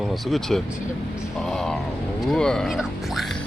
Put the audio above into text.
넣어놨어, 그치? 아, 우와.